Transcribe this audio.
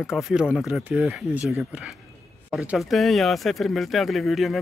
काफ़ी रौनक रहती है इस जगह पर। और चलते हैं यहाँ से, फिर मिलते हैं अगले वीडियो में।